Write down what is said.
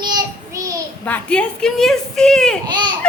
বাটি আইসক্রিম নিয়ে এসছি।